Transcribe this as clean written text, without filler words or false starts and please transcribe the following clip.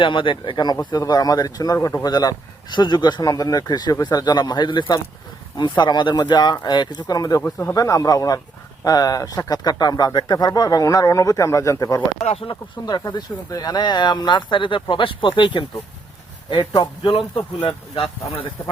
আমাদের এখানে উপস্থিত আমাদের চুনারুঘাট উপজেলার সুযোগ্য স্বনামধন্য কৃষি অফিসার জনাব মাহিদুল ইসলাম স্যার আমাদের মধ্যে কিছুক্ষণের মধ্যে উপস্থিত হবেন। আমরা ওনার সাক্ষাৎকারটা আমরা দেখতে পারবো এবং ওনার অনুভূতি আমরা জানতে পারবো। আসলে খুব সুন্দর একটা দৃশ্য কিন্তু এখানে নার্সারিতে প্রবেশ পথেই কিন্তু এই টপ জ্বলন্ত ফুলের গাছ আমরা দেখতে।